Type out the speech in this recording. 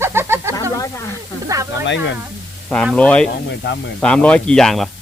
300ค่ะ 300เงิน 300 20,000 30,000 300กี่อย่างเหรอ?